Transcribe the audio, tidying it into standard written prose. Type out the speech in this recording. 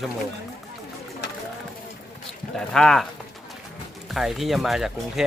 ชั่วโมง แต่ถ้า ใครที่จะมาจากกรุงเท